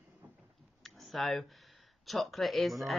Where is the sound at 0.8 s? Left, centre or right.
Centre.